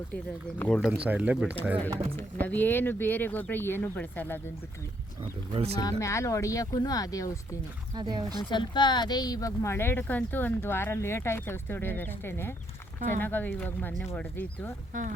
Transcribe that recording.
ಕೊಟ್ಟಿರೋದೇನೆ. Golden ಸಾಯಿಲೇ ಬಿಡ್ತಾ ಇದ್ದೀರಿ. ನಾವೇನು ಬೇರೆ ಗೊಬ್ಬರ ಏನು ಬಳಸಲ್ಲ, ಅದನ್ನ ಬಿಟ್ವಿ. ಅದು ಬಳಸಿಲ್ಲ. ಮ್ಯಾಲ ಹೊಡಿಯೋಕ್ಕೂ ಅದೇ ಔಷಧಿನೇ. ಅದೇ. ಒಂದ್ ಸ್ವಲ್ಪ ಅದೇ ಇವಾಗ ಮಳೆ ಹಿಡ್ಕಂತೂ ಒಂದ್ ವಾರ ಲೇಟ್ ಆಯ್ತು ಔಷಧಿ ಹೊಡೆಯೋದು ಅಷ್ಟೇನೆ. ಚೆನ್ನಾಗವೆ ಇವಾಗ ಮೊನ್ನೆ ಹೊಡೆದಿತ್ತು.